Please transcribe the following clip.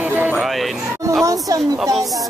Bye. Bubbles.